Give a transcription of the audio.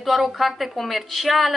Doar o carte comercială.